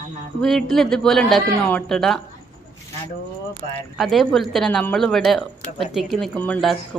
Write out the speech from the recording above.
വീട്ടിൽ ഇതുപോലെ ഉണ്ടാക്കുന്ന ഓട്ടട അതേപോലെ തന്നെ നമ്മളിവിടെ ഒറ്റയ്ക്ക് നിൽക്കുമ്പോൾ ഉണ്ടാക്കും.